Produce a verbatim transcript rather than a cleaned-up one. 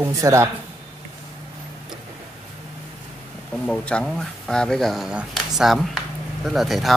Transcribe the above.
Khung xe đạp, màu trắng pha với cả xám, rất là thể thao.